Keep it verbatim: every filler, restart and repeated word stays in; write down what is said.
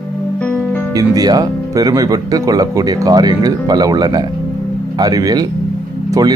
India பெருமைப்பட்டு கொள்ளக்கூடிய காரியங்கள் பல உள்ளன. அறிவியல், தொழில்.